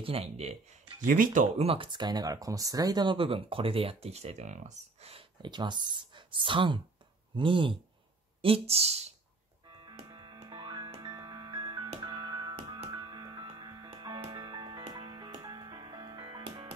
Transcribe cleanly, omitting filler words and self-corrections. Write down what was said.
きないんで、指とうまく使いながらこのスライドの部分、これでやっていきたいと思います。いきます。3、2、1。